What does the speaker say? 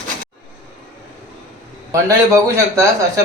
मंडळी, बघू शकतास अशा.